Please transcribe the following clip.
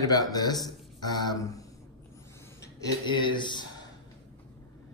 About this, it is.